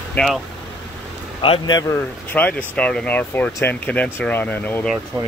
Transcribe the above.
Now, I've never tried to start an R410 condenser on an old R20.